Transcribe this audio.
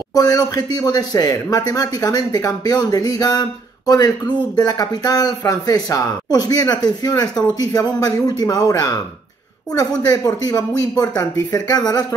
con el objetivo de ser matemáticamente campeón de liga con el club de la capital francesa. Pues bien, atención a esta noticia bomba de última hora. Una fuente deportiva muy importante y cercana al astro.